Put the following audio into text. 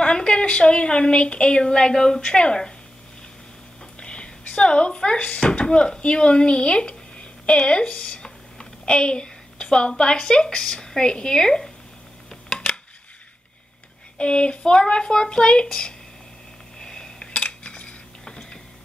I'm going to show you how to make a Lego trailer. So first what you will need is a 12 by 6 right here, a 4 by 4 plate,